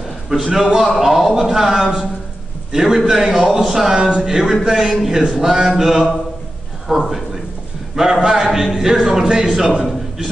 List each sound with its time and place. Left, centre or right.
0.5 s a man's voice: centre
3.3 s a man's voice: right
3.6 s a man's voice: centre